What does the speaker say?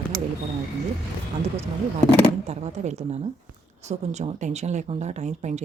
వెళ్ళిపోవడం అవుతుంది. అందుకోసమని వాళ్ళు వెళ్ళిన తర్వాత వెళ్తున్నాను. సో కొంచెం టెన్షన్ లేకుండా టైం స్పెండ్.